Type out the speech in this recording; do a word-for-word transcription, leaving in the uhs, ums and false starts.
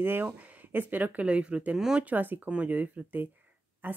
Video. Espero que lo disfruten mucho, así como yo disfruté.